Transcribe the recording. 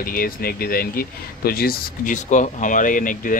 है इस नेक डिज़ाइन की। तो जिसको हमारा ये नेक डिज़ाइन।